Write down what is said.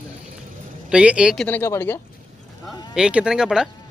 तो ये एक कितने का पड़ गया? एक कितने का पड़ा?